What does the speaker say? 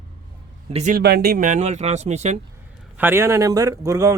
Diesel Bandi, manual transmission, Haryana number, Gurgaon.